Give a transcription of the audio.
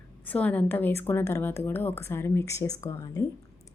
So అదంతా వేసుకున్న తర్వాత కూడా ఒకసారి మిక్స్ చేసుకోవాలి.